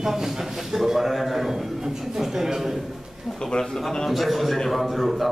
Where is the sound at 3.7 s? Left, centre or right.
Centre.